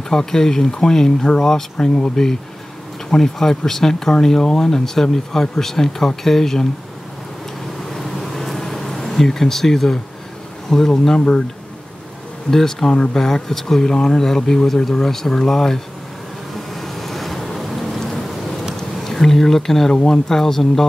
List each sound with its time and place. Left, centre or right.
0.1 s speech: centre
7.9 s a sound: centre
10.7 s speech: centre
12.4 s speech: centre
16.5 s vehicle: centre
18.0 s vehicle: centre
18.9 s speech: centre